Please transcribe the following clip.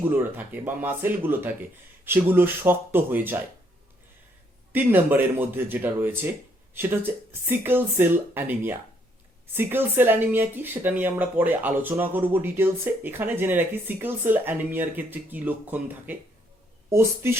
গুলো থাকে বা মাসেলগুলো থাকে সেগুলো শক্ত হয়ে যায়। 3 নম্বরের মধ্যে যেটা রয়েছে সেটা হচ্ছে sickle cell anaemia. Sickle cell anaemia কি সেটা নিয়ে আমরা পরে আলোচনা করব ডিটেলসে। এখানে জেনে রাখি সিকল সেল অ্যানিমিয়ার ক্ষেত্রে কি লক্ষণ থাকে। অস্থি